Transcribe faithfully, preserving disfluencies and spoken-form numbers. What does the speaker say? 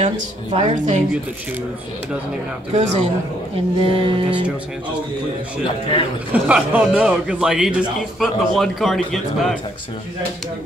Fire thing You get to choose. It doesn't even have to be goes in, and then I guess Joe's hand's just completely shit. I don't know, because like he just keeps putting the one card he gets back. Text here.